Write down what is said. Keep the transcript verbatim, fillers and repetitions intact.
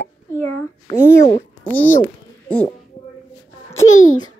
Yeah. Ew, ew, ew. Cheese.